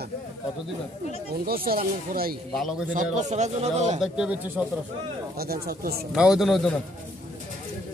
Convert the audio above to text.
কত দিবেন? 1500 আপনার পুরাই। ভালো করে 1700 বেচবো না। দেখতে পেয়েছি 1700। 1700। না, ওই তো না, ওই তো না।